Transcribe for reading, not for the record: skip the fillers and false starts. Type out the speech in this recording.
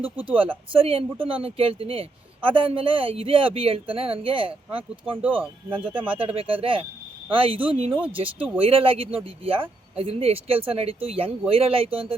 ಕುತೂಹಲ. ಸರಿ ಅಂದ್ಬಿಟ್ಟು ನಾನು ಕೇಳ್ತೀನಿ. ಅದಾದಮೇಲೆ ಇದೇ ಅಭಿ ಹೇಳ್ತಾನೆ ನನಗೆ, ಹಾಂ, ಕುತ್ಕೊಂಡು ನನ್ನ ಜೊತೆ ಮಾತಾಡಬೇಕಾದ್ರೆ, ಇದು ನೀನು ಜಸ್ಟ್ ವೈರಲ್ ಆಗಿದ್ದು ನೋಡಿದ್ಯಾ, ಅದರಿಂದ ಎಷ್ಟು ಕೆಲಸ ನಡೀತು, ಹೆಂಗೆ ವೈರಲ್ ಆಯಿತು ಅಂತ.